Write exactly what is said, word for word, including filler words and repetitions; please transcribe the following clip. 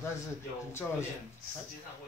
但是很重要的是。